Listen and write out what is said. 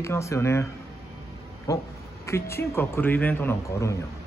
きますよね。お、キッチンカー来るイベントなんかあるんや。